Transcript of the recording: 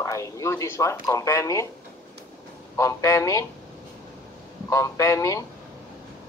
I use this one, compare mean, compare mean, compare mean.